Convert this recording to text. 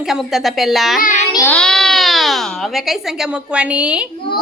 સંખ્યા મૂકતા હતા પહેલા? હા, હવે કઈ સંખ્યા મૂકવાની?